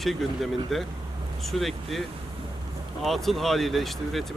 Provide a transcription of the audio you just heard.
Gündeminde sürekli atıl haliyle işte üretim.